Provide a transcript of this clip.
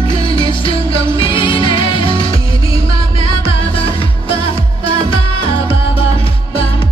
Când ești lângă mine, inima mea ba, ba, ba, ba, ba, ba, ba, ba.